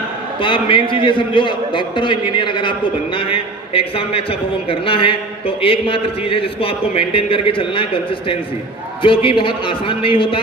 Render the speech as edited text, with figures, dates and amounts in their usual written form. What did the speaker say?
तो आप मेन चीज ये समझो, डॉक्टर और इंजीनियर अगर आपको बनना है, एग्जाम में अच्छा परफॉर्म करना है, तो एकमात्र चीज है जिसको आपको मेंटेन करके चलना है, कंसिस्टेंसी, जो कि बहुत आसान नहीं होता।